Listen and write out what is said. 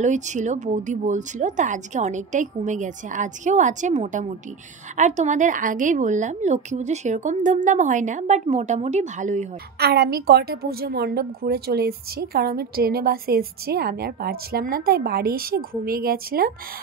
ভালোই ছিল, বৌদি বলছিল, তা আজকে অনেকটাই কমে গেছে, আজকেও আছে মোটামুটি। আর তোমাদের আগেই বললাম লক্ষ্মী পুজো সেরকম ধুমধাম হয় না, বাট মোটামুটি ভালোই হয়। আর আমি কটা পুজো মণ্ডপ ঘুরে চলে এসেছি, কারণ আমি ট্রেনে বাসে এসেছি, আমি আর পারছিলাম না, তাই বাড়ি এসে ঘুমিয়ে গেছিলাম।